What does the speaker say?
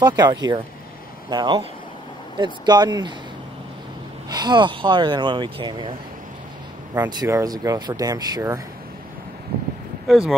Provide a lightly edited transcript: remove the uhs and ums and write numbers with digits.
Fuck out here now. It's gotten hotter than when we came here. Around 2 hours ago, for damn sure. There's more.